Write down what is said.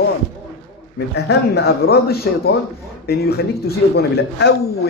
من أهم أغراض الشيطان إنه يخليك تسيء الظن بالله. أول.